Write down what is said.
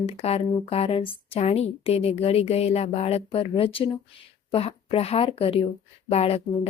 અંધકારનું કારણ જાણી તેને ગળી ગયેલા બાળક પર વજ્રનો પ્રહાર કર્યો. બાળકનું.